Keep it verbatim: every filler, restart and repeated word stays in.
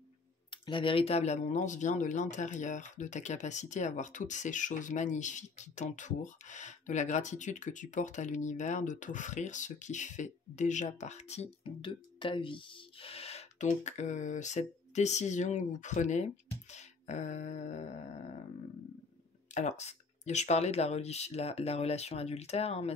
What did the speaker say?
La véritable abondance vient de l'intérieur, de ta capacité à voir toutes ces choses magnifiques qui t'entourent, de la gratitude que tu portes à l'univers, de t'offrir ce qui fait déjà partie de ta vie. Donc, euh, cette décision que vous prenez, euh, alors, je parlais de la, la, la relation adultère, hein, mais